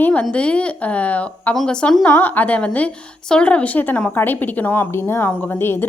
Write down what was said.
வந்து அவங்க சொன்னால் அதை வந்து சொல்கிற விஷயத்தை நம்ம கடைப்பிடிக்கணும் அப்படின்னு அவங்க வந்து.